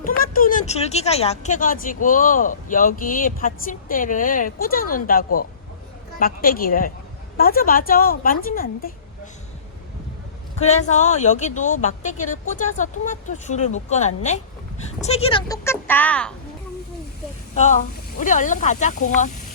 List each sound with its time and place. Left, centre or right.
0.0 s a woman's voice: left
10.6 s speech: left; by 16.3 s centre
17.5 s speech: left